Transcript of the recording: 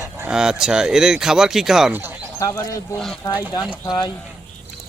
আচ্ছা, এদের খাবার কি খান? খাবারের বোন খাই, ধান খাই।